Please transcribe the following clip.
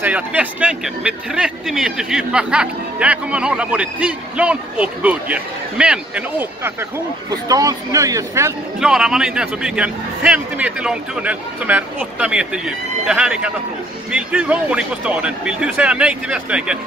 Säger att Västlänken med 30 meters djupa schakt, där kommer man hålla både tidplan och budget. Men en åkattraktion på stans nöjesfält klarar man inte ens att bygga en 50 meter lång tunnel som är 8 meter djup. Det här är katastrof. Vill du ha ordning på staden? Vill du säga nej till Västlänken?